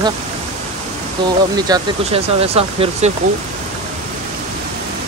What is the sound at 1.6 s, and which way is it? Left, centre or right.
Speech, centre.